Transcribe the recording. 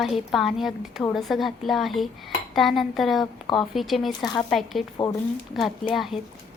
आहे. पाणी अगदी थोडंसं घातलं आहे. त्यानंतर कॉफीचे मी 6 पॅकेट फोडून घातले आहेत.